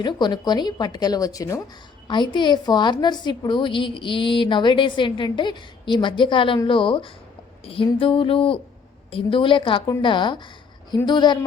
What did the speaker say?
కొనుక్కొని పట్టుకెళ్ళవచ్చును. అయితే ఫారినర్స్ ఇప్పుడు ఈ నవేడేస్ ఏంటంటే ఈ మధ్యకాలంలో హిందువులే కాకుండా హిందూ ధర్మ.